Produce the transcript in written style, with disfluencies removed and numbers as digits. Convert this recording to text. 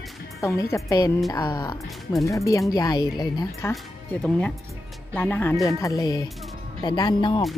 ตรงนี้จะเป็น เหมือนระเบียงใหญ่เลยนะคะ อยู่ตรงเนี้ย ร้านอาหารเรือนทะเล แต่ด้านนอก